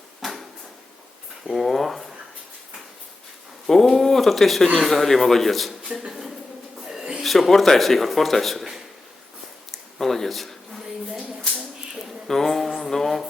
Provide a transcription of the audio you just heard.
О. О, то ти сьогодні взагалі молодець. Все, повертайся, Ігор, повертайся сюди. Молодець. Ідея хороша. Ну.